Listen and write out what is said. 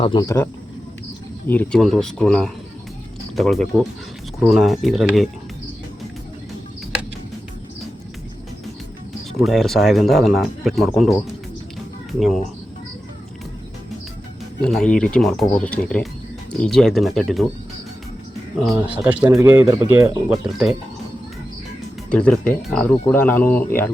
ಆದ ನಂತರ ಈ ರೀತಿ ಒಂದು ಸ್ಕ್ರೂನ ತಗೊಳ್ಬೇಕು. ಸ್ಕ್ರೂನ ಇದರಲ್ಲಿ ಸ್ಕ್ರೂ ಡ್ರೈವರ್ ಸಹಾಯದಿಂದ ಅದನ್ನು ಫಿಟ್ ಮಾಡಿಕೊಂಡು ನೀವು ಇದನ್ನು ಈ ರೀತಿ ಮಾಡ್ಕೋಬೋದು ಸ್ನೇಹಿತರೆ. ಈಜಿ ಆದ ಮೆಥಡ್ ಇದು. ಸಾಕಷ್ಟು ಜನರಿಗೆ ಇದರ ಬಗ್ಗೆ ಗೊತ್ತಿರುತ್ತೆ, ತಿಳಿದಿರುತ್ತೆ. ಆದರೂ ಕೂಡ ನಾನು ಯಾರಿಗೂ.